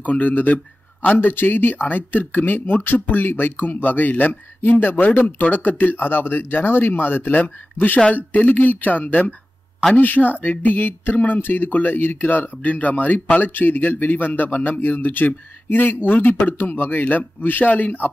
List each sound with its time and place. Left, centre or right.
0.0 s speech: left